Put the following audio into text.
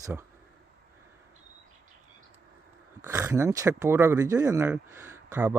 그냥 책 보라 그러죠. 옛날.